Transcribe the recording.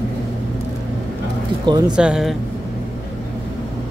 कि कौन सा है।